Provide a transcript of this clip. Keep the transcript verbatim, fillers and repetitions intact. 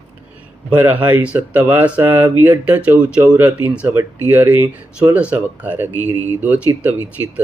ભરહાઈ સત્તવાસા વિયઢ ચૌ ચૌર તીન સવટ્ટિયરે સોલસ વખાર ગીરી દોચિત વિચિત.